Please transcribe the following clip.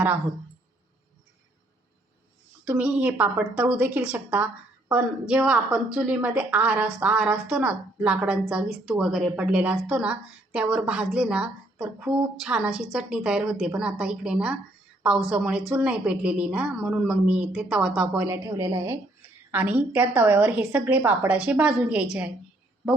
आहोत. तुम्ही हे पापड तळू देखील शकता, पण जेव्हा आपण चुलीमध्ये आहार असतो ना, लाकडांचा विस्तू वगैरे पडलेला असतो ना, त्यावर भाजले ना तर खूप छान अशी चटणी तयार होते. पण आता इकडे ना पावसामुळे चूल नाही पेटलेली ना, म्हणून मग मी इथे तवा तापवायला ठेवलेला आहे आणि त्या तव्यावर हे सगळे पापड असे भाजून घ्यायचे आहे.